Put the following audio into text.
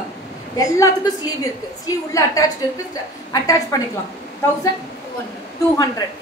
எல்லாத்துக்கும் ஸ்லீவ் இருக்கு. ஸ்லீவ் உள்ள அட்டாச்சு இருக்கு, அட்டாச் பண்ணிக்கலாம். 1200.